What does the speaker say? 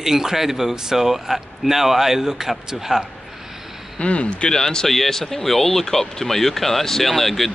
Incredible. So now I look up to her. Good answer, yes. I think we all look up to Mayuka. That's certainly a good